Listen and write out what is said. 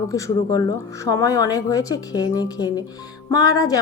শুরু করলো, সময় অনেক হয়েছে, খেয়ে নে খেয়ে নে। মারা।